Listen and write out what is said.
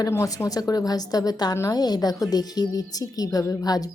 মচমচা করে ভাজতে হবে তা নয়, এই দেখো দেখিয়ে দিচ্ছি কিভাবে ভাজবো।